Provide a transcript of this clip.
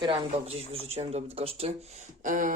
Otwierałem, bo gdzieś wyrzuciłem do Bydgoszczy.